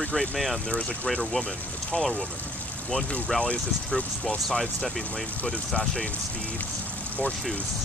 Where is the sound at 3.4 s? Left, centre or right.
Centre.